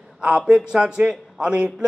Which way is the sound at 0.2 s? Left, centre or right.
Right.